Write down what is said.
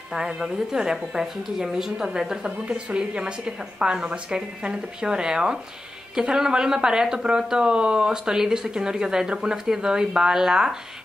Εδώ δείτε τι ωραία που πέφτουν και γεμίζουν το δέντρο. Θα μπουν και τα στολίδια μέσα και πάνω βασικά και θα φαίνεται πιο ωραίο. Και θέλω να βάλουμε παρέα το πρώτο στολίδι στο καινούριο δέντρο, που είναι αυτή εδώ η μπάλα.